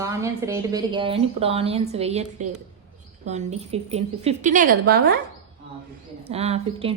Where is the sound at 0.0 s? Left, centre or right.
Centre.